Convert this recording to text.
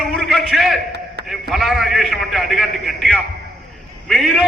ఊరికొచ్చి నేను ఫలానా చేసామంటే అడగండి గట్టిగా. మీరు.